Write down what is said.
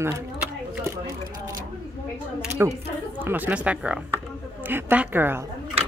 Oh, almost missed that girl. That girl.